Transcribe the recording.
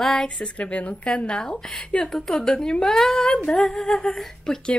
Like, se inscrever no canal. E eu tô toda animada, porque